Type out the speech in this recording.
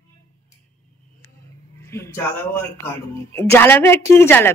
জ্বালাবো আর কাটবো। জ্বালাবে আর কি জ্বালাবে?